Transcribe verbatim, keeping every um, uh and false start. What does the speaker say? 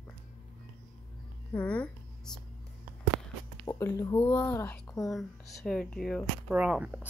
اللي هو راح يكون سيرجيو راموس.